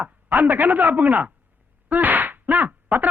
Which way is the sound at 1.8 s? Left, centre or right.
Right.